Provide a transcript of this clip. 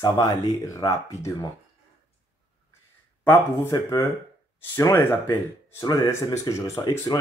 Ça va aller rapidement. Pas pour vous faire peur, selon les appels, selon les SMS que je reçois et selon